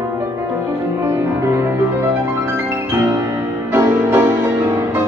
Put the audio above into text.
(no speech)